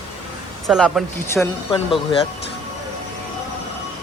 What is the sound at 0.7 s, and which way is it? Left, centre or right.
Speech, centre.